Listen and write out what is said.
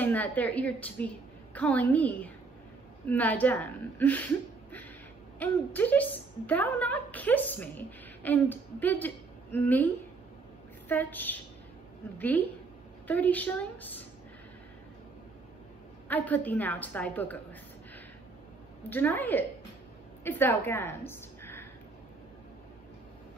That they're ear to be calling me madame. And didst thou not kiss me and bid me fetch thee 30 shillings? I put thee now to thy book oath. Deny it, if thou canst.